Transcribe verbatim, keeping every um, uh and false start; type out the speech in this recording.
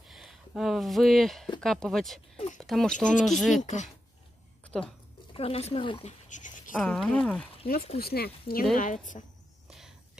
Выкапывать, потому что он уже это... Кто? Черная смородина. Чуть-чуть кисленькая. А-а-а. Но вкусная. Мне да? Нравится.